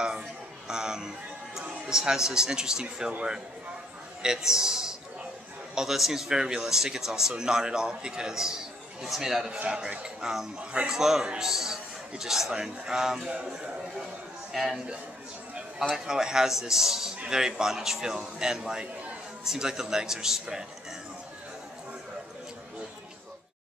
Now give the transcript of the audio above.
This has this interesting feel where it's, although it seems very realistic, it's also not at all because it's made out of fabric. Her clothes, we just learned. And I like how it has this very bondage feel, and like, it seems like the legs are spread and.